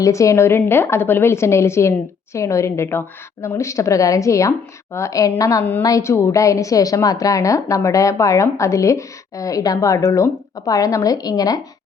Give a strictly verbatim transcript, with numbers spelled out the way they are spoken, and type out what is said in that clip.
ചെയ്യണവരുണ്ട്, അതുപോലെ വെളിച്ചെണ്ണയിൽ ചെയ്യ ചെയ്യണവരുണ്ട് കേട്ടോ. അപ്പോൾ നമ്മുടെ ഇഷ്ടപ്രകാരം ചെയ്യാം. അപ്പോൾ എണ്ണ നന്നായി ചൂടായതിന് ശേഷം മാത്രമാണ് നമ്മുടെ പഴം അതിൽ ഇടാൻ പാടുള്ളൂ. അപ്പോൾ പഴം നമ്മൾ ഇങ്ങനെ.